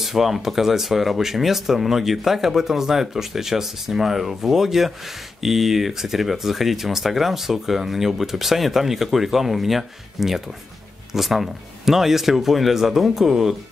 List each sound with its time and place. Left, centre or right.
0.0 s speech: centre